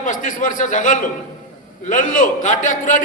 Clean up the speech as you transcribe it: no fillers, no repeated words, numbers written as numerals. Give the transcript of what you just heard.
35 वर्ष झगडलो, लढलो, काट्या कुऱ्हाडी.